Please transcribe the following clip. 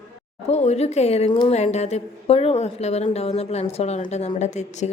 അപ്പോൾ ഒരു കെയറിങ്ങും വേണ്ടാതെ എപ്പോഴും ഫ്ലവർ ഉണ്ടാവുന്ന പ്ലാന്റ്സുകളാണ് കേട്ടോ നമ്മുടെ തെച്ചികൾ.